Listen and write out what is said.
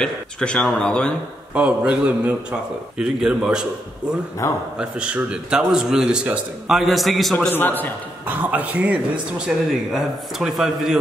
Is Cristiano Ronaldo in there? Oh, regular milk chocolate. You didn't get a marshmallow one? No. I for sure did. That was really disgusting. All right, guys, thank you so much for watching. Oh, I can't. There's too much editing. I have 25 videos.